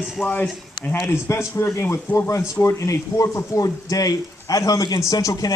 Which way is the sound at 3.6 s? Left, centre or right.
Left.